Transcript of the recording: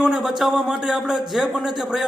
બચાવવા માટે આપણે જે બને તે પ્રયાસ.